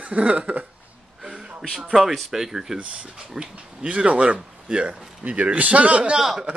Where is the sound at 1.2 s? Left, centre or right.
Centre.